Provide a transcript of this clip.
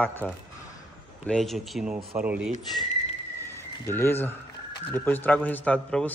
LED aqui no farolete, beleza? Depois eu trago o resultado pra vocês.